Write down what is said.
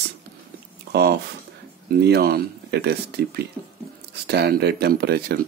Of neon at STP, standard temperature and